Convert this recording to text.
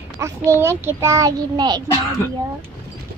Aslinya kita lagi naik mobil.